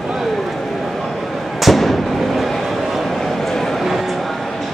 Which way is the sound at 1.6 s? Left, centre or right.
Centre.